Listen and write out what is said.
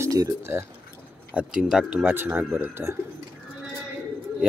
ಇರುತ್ತೆ, ಅದು ತಿಂದಾಗ ತುಂಬ ಚೆನ್ನಾಗಿ ಬರುತ್ತೆ.